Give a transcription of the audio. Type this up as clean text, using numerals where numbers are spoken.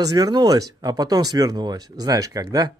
Развернулась, а потом свернулась. Знаешь как, да?